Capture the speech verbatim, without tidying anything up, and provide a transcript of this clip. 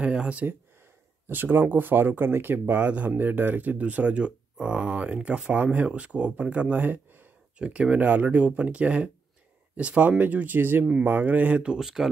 है। यहाँ से इंस्टाग्राम को फॉलो करने के बाद हमने डायरेक्टली दूसरा जो आ, इनका फॉर्म है उसको ओपन करना है, जो कि मैंने ऑलरेडी ओपन किया है। इस फॉर्म में जो चीज़ें मांग रहे हैं तो उसका।